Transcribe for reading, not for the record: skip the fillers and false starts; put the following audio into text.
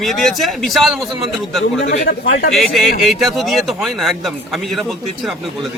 দিয়েছে, বিশাল মুসলমানদের উদ্ধার করে দেবে। এইটা তো দিয়ে তো হয় না একদম। আমি যেটা বলতে ইচ্ছি আপনি বলে দিচ্ছেন।